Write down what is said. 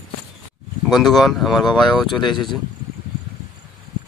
বন্ধুগণ, আমার বাবাও চলে এসেছে।